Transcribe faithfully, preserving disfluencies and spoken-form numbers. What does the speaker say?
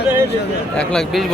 এক লাখ বিশ।